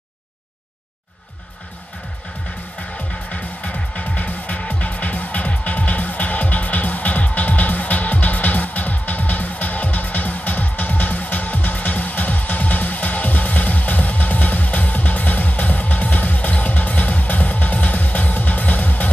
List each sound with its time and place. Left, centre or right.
3.3 s music: left